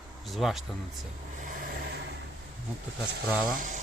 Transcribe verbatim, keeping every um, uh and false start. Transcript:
Зважте на це. Ось така справа.